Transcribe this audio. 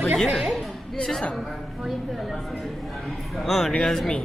Oh ya? Serius ah? Oh, ya ke? Ah, dengan Azmi.